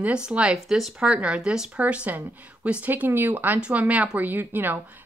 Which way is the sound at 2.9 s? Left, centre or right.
Right.